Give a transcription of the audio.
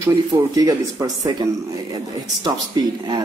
24 gigabits per second at its top speed.